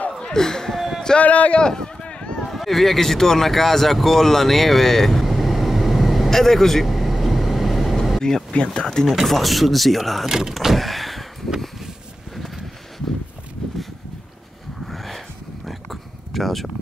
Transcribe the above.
Ciao raga! E via che si torna a casa con la neve. Ed è così. Via piantati nel fosso zio ladro. Ecco, ciao ciao.